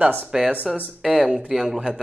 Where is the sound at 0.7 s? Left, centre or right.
Centre.